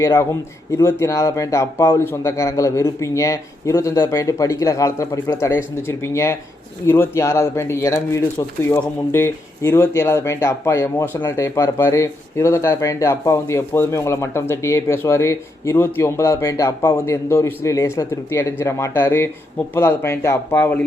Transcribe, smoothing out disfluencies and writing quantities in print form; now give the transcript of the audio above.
ஆகும். 24வது பாயிண்ட், அப்பா வழி சொந்தக்காரங்களை வெறுப்பீங்க. 25வது பாயிண்ட், படிக்கிற காலத்தில் படிப்பில் தடையை சந்திச்சிருப்பீங்க. 26வது பாயிண்ட், இடம் வீடு சொத்து யோகம் உண்டு. 27வது பாயிண்ட், அப்பா எமோஷனல் டைப்பாக இருப்பார். 28வது பாயிண்ட், அப்பா வந்து எப்போதுமே உங்களை மட்டம் தட்டியே பேசுவார். 29வது பாயிண்ட், அப்பா வந்து எந்த ஒரு விஷயத்துலையும் லேசில் திருப்தி அடைஞ்சிட மாட்டார். 30வது பாயிண்ட், அப்பா வழியில்.